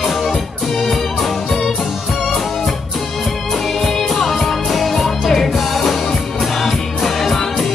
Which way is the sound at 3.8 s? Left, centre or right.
Centre.